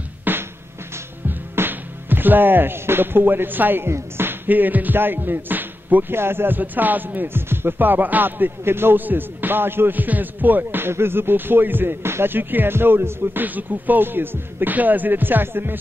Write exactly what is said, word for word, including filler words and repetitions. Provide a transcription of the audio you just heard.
Clash of the poetic titans, hitting indictments, broadcast advertisements with fiber optic hypnosis, modular transport, invisible poison that you can't notice with physical focus because it attacks the.